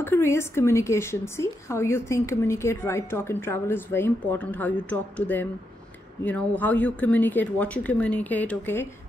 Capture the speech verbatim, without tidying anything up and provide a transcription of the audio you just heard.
Mercury is communication. See how you think, communicate, write, talk and travel is very important. How you talk to them, you know, how you communicate, what you communicate, okay.